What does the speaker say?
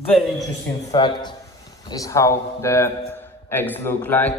Very interesting fact is how the eggs look like.